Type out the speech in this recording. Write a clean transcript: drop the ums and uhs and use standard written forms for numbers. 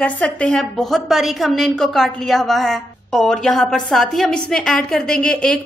कर सकते हैं, बहुत बारीक हमने इनको काट लिया हुआ है। और यहाँ पर साथ ही हम इसमें ऐड कर देंगे एक